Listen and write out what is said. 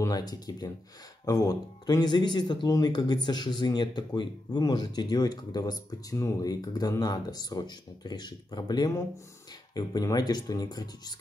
Лунатики, блин. Вот. Кто не зависит от Луны, как говорится, шизы нет такой, вы можете делать, когда вас потянуло и когда надо срочно решить проблему, и вы понимаете, что не критическая.